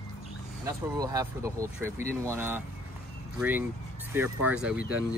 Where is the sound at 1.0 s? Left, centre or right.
Centre.